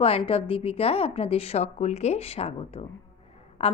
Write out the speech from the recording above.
Point of দীপিকায় আপনাদের সকলকে স্বাগত।